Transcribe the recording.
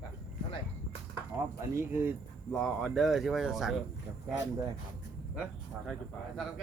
เท่าไหร่ อ๋อ อันนี้คือรอออเดอร์ที่ว่าจะสั่งกับแกล้มด้วยครับ ฮะ ใช่จุด สั่ง